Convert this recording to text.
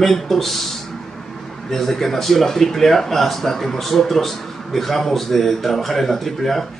Momentos desde que nació la AAA hasta que nosotros dejamos de trabajar en la AAA.